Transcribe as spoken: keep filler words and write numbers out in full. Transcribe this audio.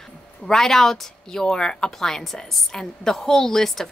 Write out your appliances and the whole list of